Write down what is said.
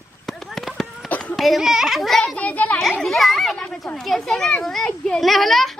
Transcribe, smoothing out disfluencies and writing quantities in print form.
না হলো।